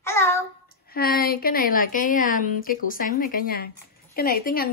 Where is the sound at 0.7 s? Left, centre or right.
Left.